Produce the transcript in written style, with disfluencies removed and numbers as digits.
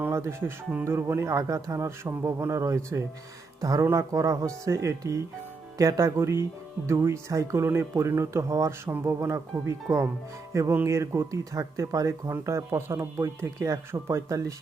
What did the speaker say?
বাংলাদেশের সুন্দরবনে আঘাত হানার সম্ভাবনা রয়েছে। ধারণা করা হচ্ছে এটি ক্যাটাগরি 2 সাইক্লোনে পরিণত হওয়ার সম্ভাবনা খুবই কম এবং এর গতি থাকতে পারে ঘন্টায় 95 থেকে 145।